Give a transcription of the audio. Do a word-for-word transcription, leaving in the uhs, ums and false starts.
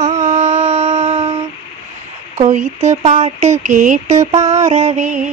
കൊയ്ത്ത് പാട്ട് കേട്ട് പാറവേ.